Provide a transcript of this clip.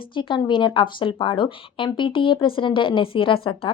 SG convener Afsal Padoor, MPTA president Naseera Sattar.